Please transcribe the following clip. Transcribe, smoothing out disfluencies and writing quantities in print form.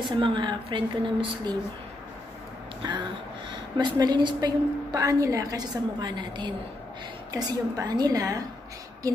Sa mga friend ko na Muslim, mas malinis pa yung paa nila kaysa sa mukha natin. Kasi yung paa nila,